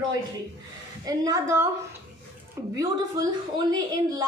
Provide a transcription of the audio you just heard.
Embroidery. Another beautiful, only in